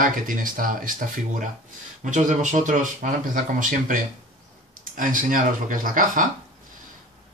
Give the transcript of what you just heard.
Que tiene esta figura. Muchos de vosotros van a empezar, como siempre, a enseñaros lo que es la caja.